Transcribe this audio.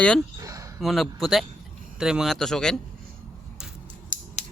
Yun? Mo nagputi. Try mga tusukin.